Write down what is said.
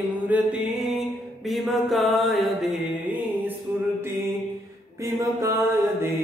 मूर्ती भीमकाय देई स्फूर्ती, भीमकाय.